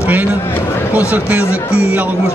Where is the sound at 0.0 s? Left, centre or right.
Right.